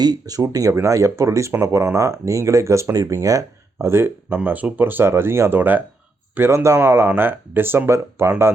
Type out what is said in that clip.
Shooting அப்படின்னா எப்போ release பண்ண போகிறாங்கன்னா நீங்களே கெஸ் பண்ணியிருப்பீங்க. அது நம்ம சூப்பர் ஸ்டார் ரஜினிகாந்தோட பிறந்த நாளான டிசம்பர் 12ஆம்.